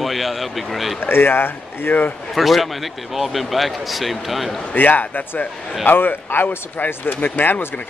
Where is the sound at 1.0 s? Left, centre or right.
Left.